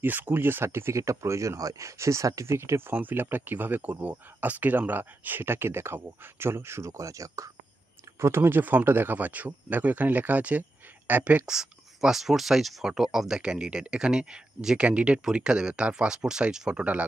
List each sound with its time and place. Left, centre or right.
0.0 s speech: right
0.9 s speech: right
2.9 s speech: right
8.2 s speech: right
11.4 s speech: centre
13.4 s speech: centre